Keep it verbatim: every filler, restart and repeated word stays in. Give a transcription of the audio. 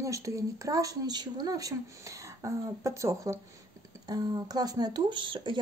Что я не крашу ничего. Ну, в общем, подсохла. Классная тушь.